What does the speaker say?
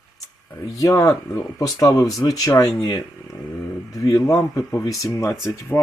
Я поставив звичайні дві лампи по 18 Вт.